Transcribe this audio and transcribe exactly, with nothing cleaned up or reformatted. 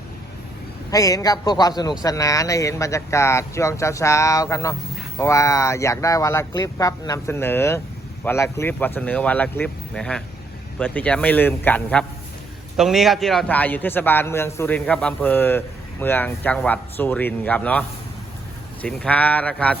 ให้เห็นครับเพื่อความสนุกสนานให้เห็นบรรยากาศช่วงเช้าๆครับเนาะเพราะว่าอยากได้วันละคลิปครับนำเสนอวันละคลิปวันเสนอวันละคลิปนะฮะเพื่อที่จะไม่ลืมกันครับ ตรงนี้ครับที่เราถ่ายอยู่เทศบาลเมืองสุรินทร์ครับอำเภอเมืองจังหวัดสุรินทร์ครับเนาะ สินค้าราคา